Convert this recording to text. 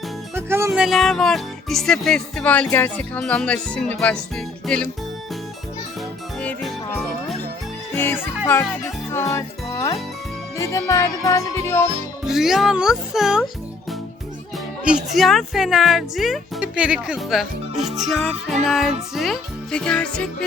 Bakalım neler var. İşte festival gerçek anlamda şimdi başlıyor. Gidelim. Peri var. Değişik farklı bir saat var. Ve de merdivenli bir yol. Rüya nasıl? İhtiyar Fenerci, peri kızı. İhtiyar Fenerci ve gerçek.